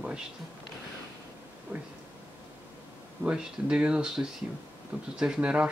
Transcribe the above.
Бачите. Ось. Бачите, 97. Тобто це ж не.